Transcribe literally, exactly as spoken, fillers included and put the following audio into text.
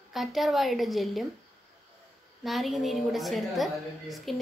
കറ്റാർവാഴയുടെ ജെല്ലും നാരങ്ങ നീരും കൂടെ ചേർത്ത് സ്കിന്നിൽ.